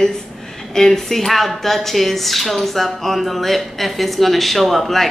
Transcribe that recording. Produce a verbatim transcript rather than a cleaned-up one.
And see how Duchess shows up on the lip, if it's gonna show up like.